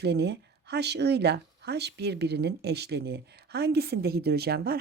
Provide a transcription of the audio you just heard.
Eşleniği, HI ile H birbirinin eşleniği. Hangisinde hidrojen var?